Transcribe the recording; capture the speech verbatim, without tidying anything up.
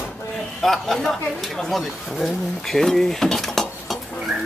Okay.